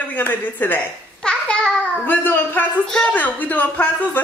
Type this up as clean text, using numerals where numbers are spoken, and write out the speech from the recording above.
What are we gonna do today? Puzzles. We're doing puzzles. Tell them we're doing puzzles.